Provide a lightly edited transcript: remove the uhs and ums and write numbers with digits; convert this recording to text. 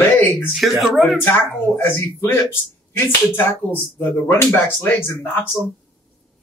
Legs. Hits the running tackle as he flips, hits the tackles, the running back's legs and knocks him.